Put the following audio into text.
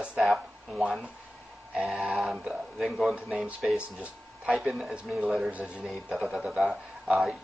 App 1, and then go into namespace and just type in as many letters as you need. Da da da da da.